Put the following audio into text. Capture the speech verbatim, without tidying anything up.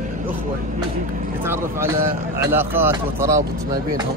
الأخوة، يتعرف على علاقات وترابط ما بينهم.